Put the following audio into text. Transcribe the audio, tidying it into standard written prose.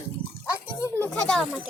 আজকে মুখে দাও আমাকে।